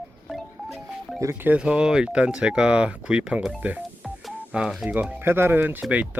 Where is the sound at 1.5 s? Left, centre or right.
Centre.